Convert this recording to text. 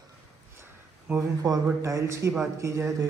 Moving forward tiles की बात की जाए तो।